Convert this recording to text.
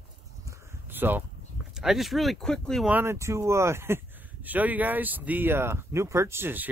So I just really quickly wanted to show you guys the new purchases here.